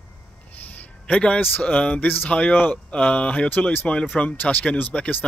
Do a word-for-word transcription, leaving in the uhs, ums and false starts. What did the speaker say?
Hey guys, uh, this is Hayo, uh, Hayotullo Ismoilov from Tashkent, Uzbekistan.